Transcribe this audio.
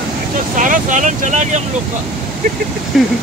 तो सारा सालन चला गया हम लोग का।